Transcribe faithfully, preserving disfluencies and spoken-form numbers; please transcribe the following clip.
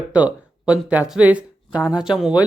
वाटतं. पण त्याच वेळेस कान्हाच्या मोबाईल.